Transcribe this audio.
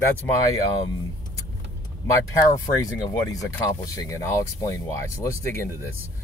That's my paraphrasing of what he's accomplishing, and I'll explain why. So let's dig into this.